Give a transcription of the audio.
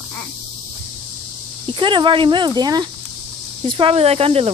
He could have already moved, Anna. He's probably like under the